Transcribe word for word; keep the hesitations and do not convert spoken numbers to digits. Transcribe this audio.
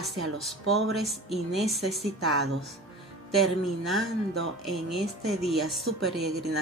Hacia los pobres y necesitados, terminando en este día su peregrinación.